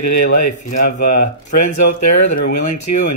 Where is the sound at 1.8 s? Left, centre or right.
Left.